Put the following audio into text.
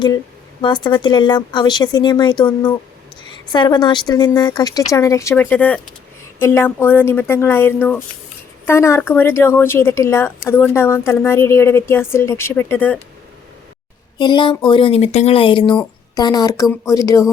വാസ്തവത്തിലെല്ലാം അവിശ്വസനീയമായി തോന്നുന്നു. സർവനാശത്തിൽ നിന്ന് കഷ്ടിച്ചാണ് രക്ഷപ്പെട്ടത്. എല്ലാം ഓരോ നിമിത്തങ്ങളായിരുന്നു. താൻ ആർക്കും ഒരു ദ്രോഹവും ചെയ്തിട്ടില്ല. അതുകൊണ്ടാവാം തലനാരിഴയുടെ വ്യത്യാസത്തിൽ രക്ഷപ്പെട്ടത്. എല്ലാം ഓരോ നിമിത്തങ്ങളായിരുന്നു. താൻ ആർക്കും ഒരു ദ്രോഹവും.